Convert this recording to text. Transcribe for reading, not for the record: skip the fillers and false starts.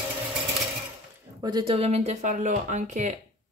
Potete ovviamente farlo anche.